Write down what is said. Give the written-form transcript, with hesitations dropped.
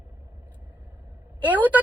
એવું તો.